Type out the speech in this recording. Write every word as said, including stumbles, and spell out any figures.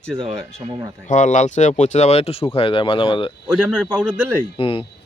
যাওয়ার সম্ভাবনা থাকে। হ্যাঁ, লালচে পচে যাওয়া, একটু শুকায় যায় মাঝে মাঝে। ওইটা আপনার পাউডার দিলেই। হুম।